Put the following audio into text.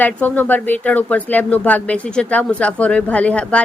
Platform number 2, 3 ઉપર સ્લેબનો ભાગ બેસી જતા મુસાફરોએ ભારે.